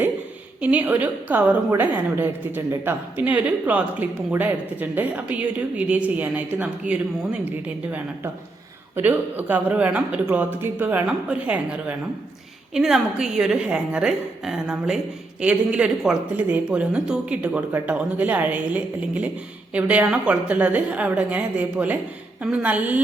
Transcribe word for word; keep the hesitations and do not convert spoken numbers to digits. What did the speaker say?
ഇനി ഒരു കവറും കൂടെ ഞാനിവിടെ എടുത്തിട്ടുണ്ട് കേട്ടോ. പിന്നെ ഒരു ക്ലോത്ത് ക്ലിപ്പും കൂടെ എടുത്തിട്ടുണ്ട്. അപ്പോൾ ഈ ഒരു വീഡിയോ ചെയ്യാനായിട്ട് നമുക്ക് ഈ ഒരു മൂന്ന് ഇൻഗ്രീഡിയൻറ്റ് വേണം കേട്ടോ. ഒരു കവർ വേണം, ഒരു ക്ലോത്ത് ക്ലിപ്പ് വേണം, ഒരു ഹാങ്ങർ വേണം. ഇനി നമുക്ക് ഈ ഒരു ഹാങ്ങർ നമ്മൾ ഏതെങ്കിലും ഒരു കുളത്തിൽ ഇതേപോലെ ഒന്ന് തൂക്കിയിട്ട് കൊടുക്കാം കേട്ടോ. ഒന്നുകിൽ അഴയിൽ, അല്ലെങ്കിൽ എവിടെയാണോ കുളത്തുള്ളത് അവിടെ ഇങ്ങനെ ഇതേപോലെ നമ്മൾ നല്ല.